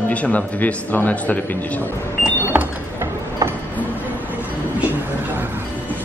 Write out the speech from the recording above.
A w dwie strony 4,50.